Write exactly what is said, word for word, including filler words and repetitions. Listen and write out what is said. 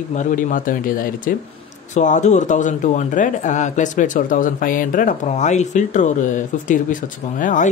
மறுபடியும் மாற்ற வேண்டியதாயிருச்சு. ஸோ அது ஒரு thousand two hundred, clutch plates ஒரு thousand five hundred, அப்புறம் ஆயில் ஃபில்ட்ரு ஒரு ஃபிஃப்டி ருபீஸ் வச்சுக்கோங்க. ஆயில்.